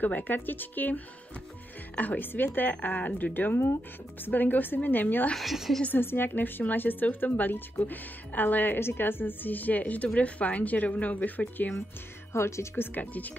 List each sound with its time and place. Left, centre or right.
0.0 s a woman's voice: left
5.4 s a woman's voice: centre
5.9 s a woman's voice: left
12.3 s speech: left
13.0 s a woman's voice: left